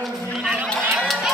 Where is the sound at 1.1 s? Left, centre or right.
Centre.